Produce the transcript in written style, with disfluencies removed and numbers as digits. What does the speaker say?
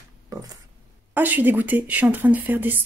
Bof. Ah, je suis dégoûtée. Je suis en train de faire des